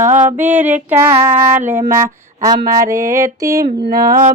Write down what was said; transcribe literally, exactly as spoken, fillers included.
নবীর কালেমা, আমার এতিম।